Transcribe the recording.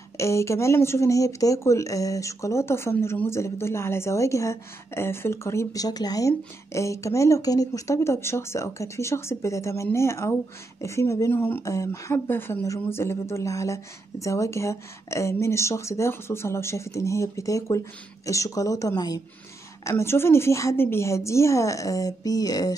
كمان لما تشوف ان هي بتاكل شوكولاتة فمن الرموز اللي بتدل على زواجها في القريب بشكل عام. كمان لو كانت مرتبطة بشخص أو كانت في شخص بتتمناه أو في ما بينهم محبة، فمن الرموز اللي بتدل على زواجها من الشخص ده، خصوصا لو شافت ان هي بتاكل الشوكولاتة معاه. اما تشوف ان في حد بيهديها.